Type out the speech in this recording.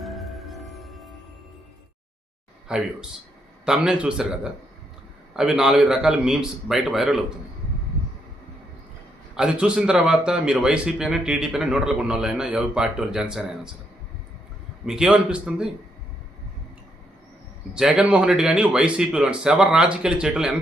High viewers, thumbnail చూశారు కదా, అవి నాలుగైదు రకాల మీమ్స్ బయట వైరల్ అవుతున్నాయి. అది చూసిన తర్వాత మీరు వైసీపీ అయినా టీడీపీ అయినా న్యూట్రల్గా ఉన్న వాళ్ళైనా ఎవరి పార్టీ వాళ్ళు జనసేన అయినా సరే మీకేమనిపిస్తుంది? జగన్మోహన్ రెడ్డి కానీ వైసీపీలో శవ రాజకీయాలు చేయడంలో ఎంత